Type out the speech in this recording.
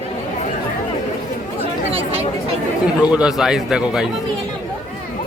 কুমড়োগুলোর size দেখো guys.